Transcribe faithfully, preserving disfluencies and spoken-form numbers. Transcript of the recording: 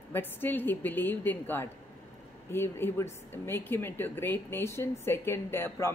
But still he believed in God. He, he would make him into a great nation, second uh, promise.